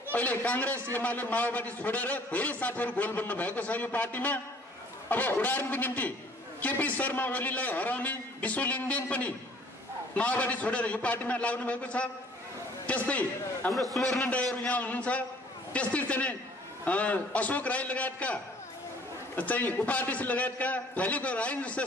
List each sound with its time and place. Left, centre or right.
0.1 s a man's voice: left
13.7 s speech: centre
14.3 s a man's voice: centre